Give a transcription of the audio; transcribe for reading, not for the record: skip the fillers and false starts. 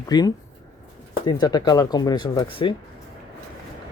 Green, তিন চারটা colour combination রাখছি।